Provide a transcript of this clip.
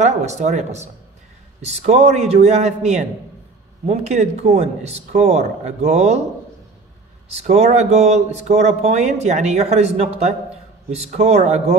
و story قصة. Score يجي وياها اثنين، ممكن تكون score a goal، score a goal، score a point يعني يحرز نقطة، و score a goal.